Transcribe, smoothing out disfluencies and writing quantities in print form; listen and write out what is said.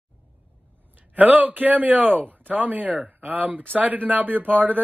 Hello, Cameo. Tom here. I'm excited to now be a part of this.